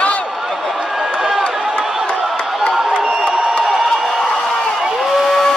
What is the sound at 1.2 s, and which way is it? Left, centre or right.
Run, centre.